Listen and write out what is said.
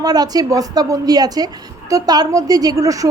আমার আছে, বস্তাবন্দি আছে। তো তার মধ্যে যেগুলো।